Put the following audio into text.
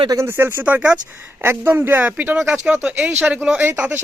এটা কিন্তু সেলফ সুতার কাজ, একদম পিটানো কাজ করা। তো এই শাড়িগুলো, এই তাঁতের।